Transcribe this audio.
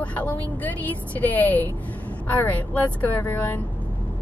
Halloween goodies today. All right, let's go, everyone.